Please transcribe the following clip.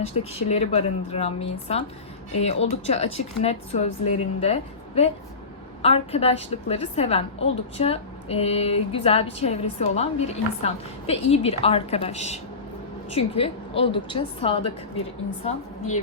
Kişileri barındıran bir insan. Oldukça açık, net sözlerinde ve arkadaşlıkları seven, oldukça güzel bir çevresi olan bir insan ve iyi bir arkadaş. Çünkü oldukça sadık bir insan diyebilirim.